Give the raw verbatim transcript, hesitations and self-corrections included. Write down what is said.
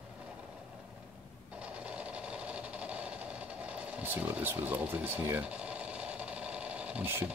Let's see what this result is here. We should